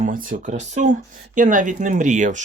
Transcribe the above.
Цю красу. Я навіть не мріяв,